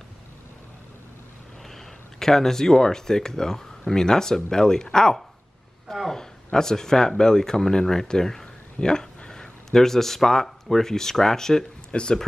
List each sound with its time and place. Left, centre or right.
2.1 s speech: centre
11.9 s speech: left